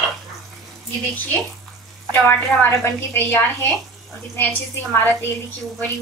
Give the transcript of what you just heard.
ये देखिए टमाटर हमारा बनके तैयार है और कितने अच्छे से हमारा तेल देखिए ऊपर ही।